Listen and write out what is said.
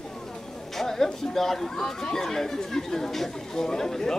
Ha, hepsi daha.